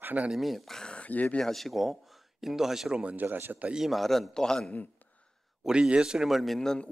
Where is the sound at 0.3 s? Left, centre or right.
Centre.